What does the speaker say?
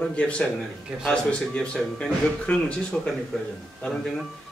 Gaps जागोन आरोखि, 5 बोसोर गेप्स जागोन। ओंखायनो गोख्रों मोनसे सरकारनि प्रयजन, खारन जोङो।